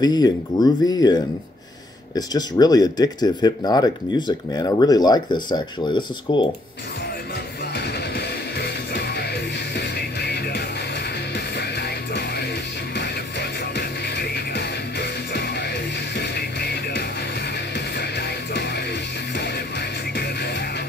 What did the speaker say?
And groovy, and it's just really addictive, hypnotic music, man. I really like this, actually. This is cool.